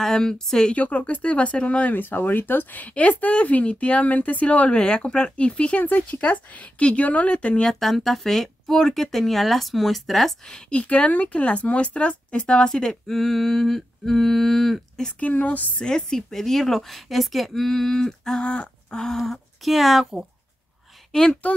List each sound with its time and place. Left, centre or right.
0.0 s speech: centre
0.7 s speech: left
1.9 s speech: left
3.0 s speech: left
5.9 s speech: left
6.8 s speech: left
7.1 s speech: left
7.8 s speech: centre
10.7 s speech: left; by 15.1 s centre
15.1 s speech: left
15.8 s speech: centre
18.4 s a sound: left
18.9 s speech: centre
21.1 s speech: centre